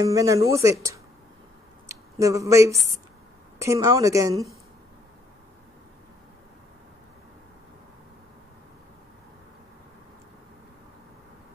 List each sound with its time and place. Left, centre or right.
0.0 s a woman's voice: centre
1.9 s a woman's voice: centre